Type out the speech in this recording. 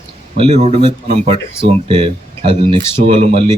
మళ్ళీ రోడ్డు మీద మనం పడేస్తూ ఉంటే అది నెక్స్ట్ వాళ్ళు మళ్ళీ.